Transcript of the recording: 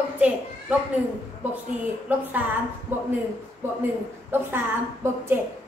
-7 -1 +4 -3 +1 +1 -3 +7